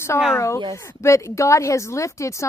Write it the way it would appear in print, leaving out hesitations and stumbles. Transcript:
Sorrow, but God has lifted some.